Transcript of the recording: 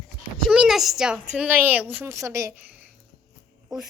힘이 나시죠? 준성이의 웃음소리.